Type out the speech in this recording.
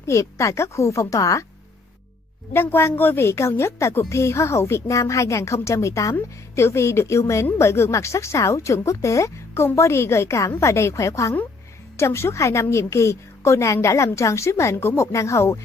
Nghiệp tại các khu phong tỏa. Đăng quang ngôi vị cao nhất tại cuộc thi Hoa hậu Việt Nam 2018, Tiểu Vy được yêu mến bởi gương mặt sắc sảo chuẩn quốc tế cùng body gợi cảm và đầy khỏe khoắn. Trong suốt 2 năm nhiệm kỳ, cô nàng đã làm tròn sứ mệnh của một nàng hậu.